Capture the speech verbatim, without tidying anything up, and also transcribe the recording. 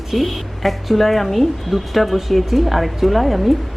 এক চুলায় আমি দুধটা বসিয়েছি, আরেক চুলায় আমি।